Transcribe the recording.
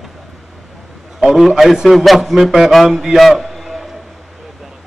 और ऐसे वक्त में पैगाम दिया।